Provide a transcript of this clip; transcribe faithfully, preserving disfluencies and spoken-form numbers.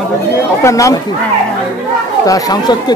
আপনার নাম কি? তা সাংসদকে।